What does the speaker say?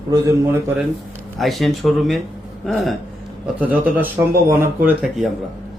প্রয়োজন মনে করেন আইসেন শোরুমে, হ্যাঁ, অর্থাৎ যতটা সম্ভব অনার করে থাকি আমরা।